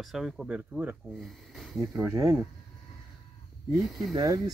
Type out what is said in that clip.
Ação em cobertura com nitrogênio e que deve